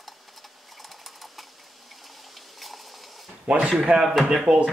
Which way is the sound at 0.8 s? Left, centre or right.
Centre.